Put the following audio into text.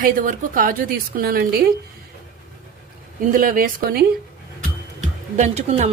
5 వరకు కాజు తీసుకున్నానండి. ఇందులో వేసుకొని దంచుకుందాం.